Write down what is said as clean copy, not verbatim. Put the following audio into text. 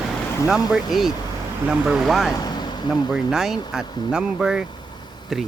Number 8, number 1, number 9 at number 3.